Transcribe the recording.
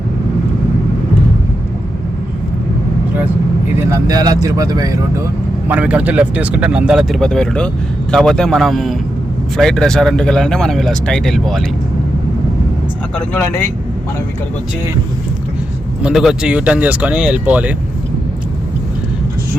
ఇది నంద్యాల తిరుపతి పోయే రోడ్డు. మనం ఇక్కడ నుంచి లెఫ్ట్ తీసుకుంటే నంద్యాల తిరుపతి పోయే రోడ్డు. కాకపోతే మనం ఫ్లైట్ రెస్టారెంట్కి వెళ్ళాలంటే మనం ఇలా స్ట్రైట్ వెళ్ళిపోవాలి. అక్కడ చూడండి, మనం ఇక్కడికి వచ్చి ముందుకు వచ్చి యూటర్న్ చేసుకొని వెళ్ళిపోవాలి.